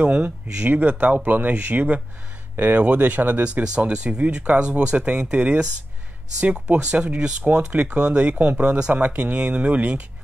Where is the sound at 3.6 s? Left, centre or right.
Right.